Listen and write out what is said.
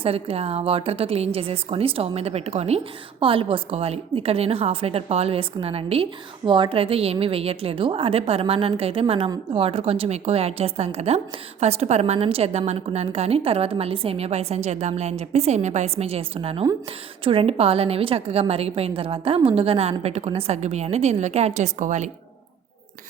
సరే వాటర్తో క్లీన్ చేసేసుకొని స్టవ్ మీద పెట్టుకొని పాలు పోసుకోవాలి. ఇక్కడ నేను హాఫ్ లీటర్ పాలు వేసుకున్నానండి. వాటర్ అయితే ఏమీ వేయట్లేదు. అదే పరమాన్నానికి అయితే మనం వాటర్ కొంచెం ఎక్కువ యాడ్ చేస్తాం కదా. ఫస్ట్ పరమాన్నం చేద్దాం అనుకున్నాను, కానీ తర్వాత మళ్ళీ సేమియా పాయసం చేద్దాంలే అని చెప్పి సేమియా పాయసమే చేస్తున్నాను. చూడండి, పాలు అనేవి చక్కగా మరిగిపోయిన తర్వాత ముందుగా నానబెట్టుకున్న సగ్గుబియ్యాన్ని దీనిలోకి యాడ్ చేసుకోవాలి.